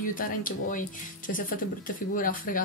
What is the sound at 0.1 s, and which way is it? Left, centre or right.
Speech, left.